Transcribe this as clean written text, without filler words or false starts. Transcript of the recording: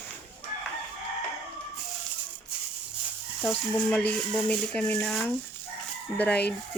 Tapos bumili kami ng dried.